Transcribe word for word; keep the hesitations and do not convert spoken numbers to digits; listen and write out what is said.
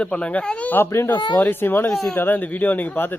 பண்ணாங்க அப்படின்ற சுவாரஸ்யமான விஷயத்தை தான் இந்த வீடியோ நீங்க பார்த்து.